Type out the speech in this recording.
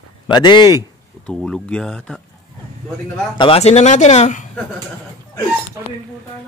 Buddy! Tulog yata. Dumating na ba? Tabasin na natin ah.